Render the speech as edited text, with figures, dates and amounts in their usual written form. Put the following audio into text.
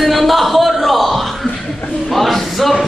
На горох. Аж за.